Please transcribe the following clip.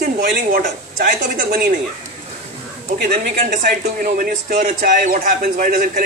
In boiling water. चाय तो अभी तक बनी नहीं है. Okay, then we can decide to, when you stir a chai, what happens, why does it collect?